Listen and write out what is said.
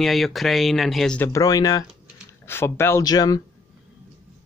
Ukraine, and here's De Bruyne for Belgium.